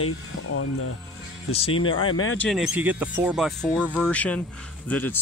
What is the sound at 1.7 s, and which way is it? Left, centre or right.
Speech, left.